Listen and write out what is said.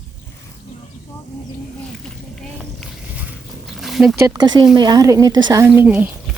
Nagchat kasi yung may-ari nito sa amin eh.